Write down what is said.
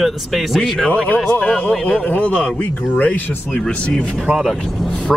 At the space station. Hold on. We graciously received product from